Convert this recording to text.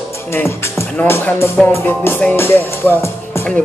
And I know I'm kind of wrong that this ain't that, but I need.